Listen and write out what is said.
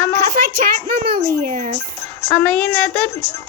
Kafa çarpmamalıyız. Ama yine de.